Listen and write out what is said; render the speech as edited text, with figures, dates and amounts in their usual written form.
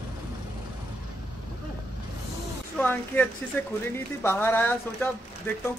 तो आंखें अच्छे से खुली नहीं थी, बाहर आया, सोचा देखता हूँ।